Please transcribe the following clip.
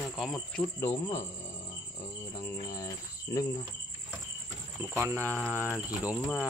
Có một chút đốm ở đằng lưng thôi. Một con thì đốm.